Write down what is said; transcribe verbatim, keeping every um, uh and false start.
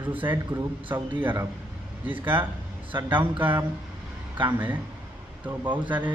रुसैट group Saudi अरब, जिसका shutdown का काम है। तो बहुत सारे।